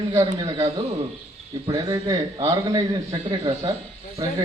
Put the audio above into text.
గారి మీద కాదు, ఇప్పుడు ఏదైతే organising secretary sir, president.